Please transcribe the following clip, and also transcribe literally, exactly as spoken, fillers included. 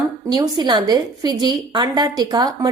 New Zealand, Fiji, Antarctica.